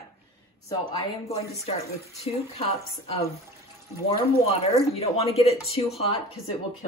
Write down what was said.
So I am going to start with 2 cups of warm water. You don't want to get it too hot because it will kill.